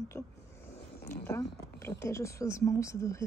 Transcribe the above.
Tá? Proteja suas mãos do